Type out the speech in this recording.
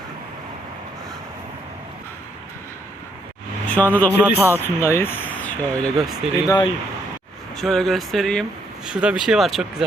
Şu anda da Hunat Hatun'dayız. Şöyle göstereyim. Enayi. Şöyle göstereyim. Şurada bir şey var, çok güzel.